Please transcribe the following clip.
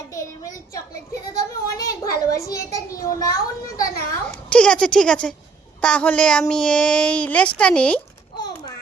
Dairy milk chocolate খেতে তো আমি অনেক ভালোবাসি, এটা নিও না, অন্যটা নাও। ঠিক আছে ঠিক আছে, তাহলে আমি এই লেসটা নেই। ও মা।